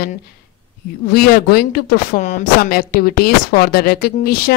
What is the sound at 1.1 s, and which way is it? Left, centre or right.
Speech, left.